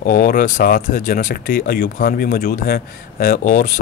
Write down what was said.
और साथ general secretary Ayub Khan भी मौजूद हैं और।